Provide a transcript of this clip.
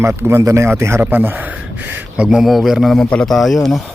At gumanda na yung ating harapan, no. Magmo-mower na naman pala tayo, no.